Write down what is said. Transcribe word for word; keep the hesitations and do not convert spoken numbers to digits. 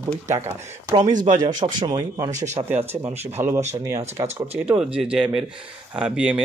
টাকা। প্রমিস বাজার সবসময় মানুষের সাথে আছে, মানুষের ভালোবাসা নিয়ে আছে, কাজ করছে। এটাও যে জেএমের বিএম।